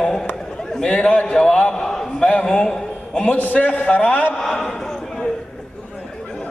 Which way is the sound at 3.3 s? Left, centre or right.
Left.